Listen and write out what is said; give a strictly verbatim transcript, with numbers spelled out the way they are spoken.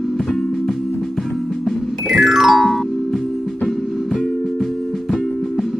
(no speech)